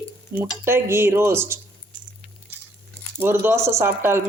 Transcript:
முட்டை key roast. ஒரு தோசை சாப்பிட்டாலுமே.